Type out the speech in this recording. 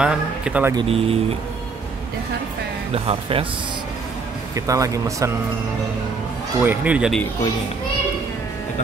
Kita lagi di The Harvest. The Harvest. Kita lagi mesen kue. Ini udah jadi kuenya. Kita